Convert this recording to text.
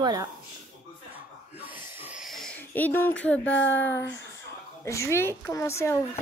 Voilà. Et donc, bah, je vais commencer à ouvrir.